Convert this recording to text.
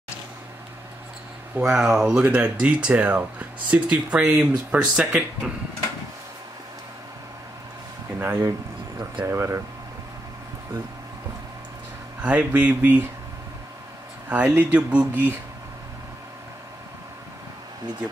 Wow, look at that detail. 60 frames per second. Okay, now you're... Okay, I better... Hi, baby. Hi, little boogie. Little